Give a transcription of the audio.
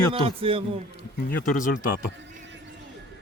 Комбінація, ну. Нету результата.